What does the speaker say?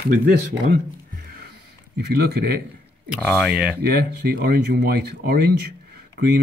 With this one, if you look at it, it's, yeah. Yeah, see, orange and white, orange, green.